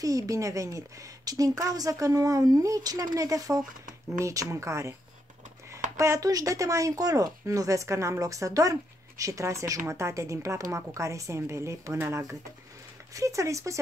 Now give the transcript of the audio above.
Fii binevenit, ci din cauză că nu au nici lemne de foc, nici mâncare. Păi atunci dă-te mai încolo, nu vezi că n-am loc să dorm? Și trase jumătate din plapuma cu care se înveli până la gât. Friță le spuse.